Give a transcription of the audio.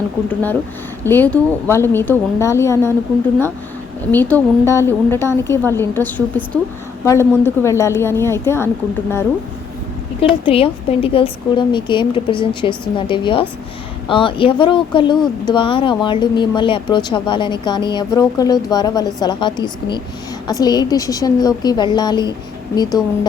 అనుకుంటున్నారు. లేదు వాళ్ళు మీతో ఉండాలి అని అనుకుంటున్నా, మీతో ఉండటానికి వాళ్ళు ఇంట్రెస్ట్ చూపిస్తూ వాళ్ళు ముందుకు వెళ్ళాలి అని అయితే అనుకుంటున్నారు. ఇక్కడ three of pentacles కూడా మీకు ఏం రిప్రజెంట్ చేస్తుందంటే వ్యూయర్స్, ఎవరో ఒకరు ద్వారా వాళ్ళు మిమ్మల్ని అప్రోచ్ అవ్వాలని కానీ, ఎవరో ఒకరు ద్వారా వాళ్ళు సలహా తీసుకుని అసలు ఏ డిసిషన్లోకి వెళ్ళాలి, మీతో ఉండాలి.